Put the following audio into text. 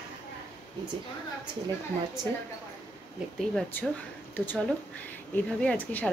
এই যে ছেলে ঘুমাচ্ছে, দেখতেই পাচ্ছ। তো চলো এইভাবে আজকে সারা।